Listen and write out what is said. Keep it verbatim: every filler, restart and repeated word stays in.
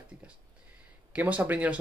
¿Qué hemos aprendido nosotros?